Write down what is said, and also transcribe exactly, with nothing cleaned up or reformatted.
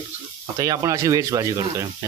आता ही आपण अशी व्हेज भाजी करतोय.